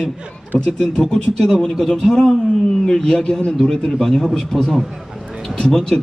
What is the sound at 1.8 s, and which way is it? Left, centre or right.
Speech, centre.